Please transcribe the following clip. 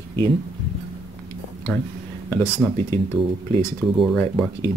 in, right? And just snap it into place. It will go right back in.